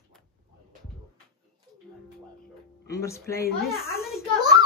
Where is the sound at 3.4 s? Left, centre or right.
Left.